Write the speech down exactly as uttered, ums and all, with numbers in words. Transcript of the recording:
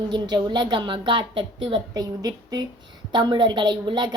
என்கின்ற உலக மகா தத்துவத்தை உதிர்த்து தமிழர்களை உலக.